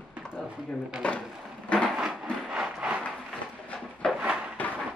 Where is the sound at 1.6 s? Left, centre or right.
Centre.